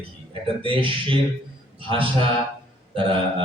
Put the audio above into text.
একটা দেশের ভাষা তারা।